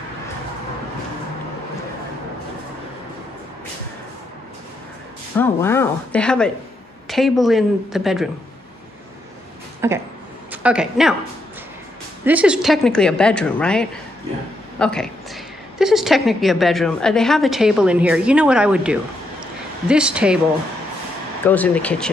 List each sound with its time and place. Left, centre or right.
5.4 s a woman's voice: centre
9.8 s speech: centre
12.3 s a woman's voice: centre
21.5 s a woman's voice: centre